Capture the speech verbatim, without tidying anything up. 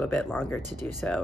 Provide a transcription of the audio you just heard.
bit longer to do so.